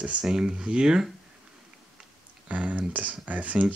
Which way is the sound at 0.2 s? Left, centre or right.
Right.